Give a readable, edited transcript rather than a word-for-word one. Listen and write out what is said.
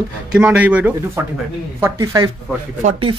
কিমান আহিব এইটো? এইটো 45। 45। 45। 40।